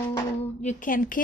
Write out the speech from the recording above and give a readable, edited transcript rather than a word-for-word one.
You can keep.